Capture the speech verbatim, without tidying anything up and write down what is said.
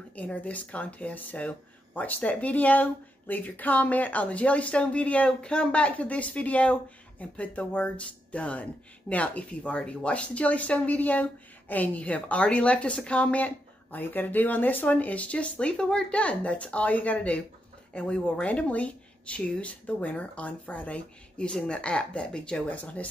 Enter this contest. So watch that video, leave your comment on the Jellystone video, come back to this video and put the words done. Now, if you've already watched the Jellystone video and you have already left us a comment, all you gotta do on this one is just leave the word done. That's all you gotta do. And we will randomly choose the winner on Friday using the app that Big Joe has on his